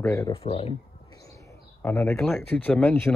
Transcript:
Aeroframe. And I neglected to mention